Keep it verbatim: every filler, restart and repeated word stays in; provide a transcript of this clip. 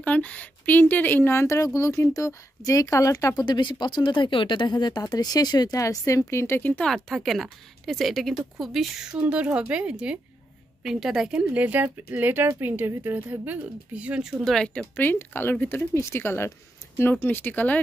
কারণ প্রিন্টের এই নয়নতারাগুলো কিন্তু যেই কালারটা আপনাদের বেশি পছন্দ থাকে ওইটা দেখা যায় তাড়াতাড়ি শেষ হয়ে যায়, আর সেম প্রিন্টটা কিন্তু আর থাকে না, ঠিক আছে। এটা কিন্তু খুবই সুন্দর হবে, যে প্রিন্টটা দেখেন লেটার লেটার প্রিন্টের ভিতরে থাকবে, ভীষণ সুন্দর একটা প্রিন্ট, কালোর ভিতরে মিষ্টি কালার, নোট মিষ্টি কালার।